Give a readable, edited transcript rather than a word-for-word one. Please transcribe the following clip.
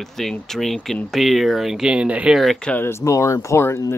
You think drinking beer and getting a haircut is more important